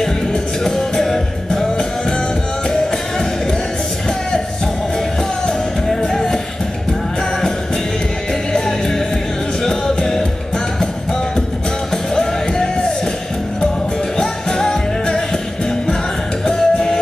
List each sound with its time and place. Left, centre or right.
0.3 s music: centre
5.9 s music: centre
8.5 s music: centre
11.9 s music: centre
14.1 s music: centre
16.4 s music: centre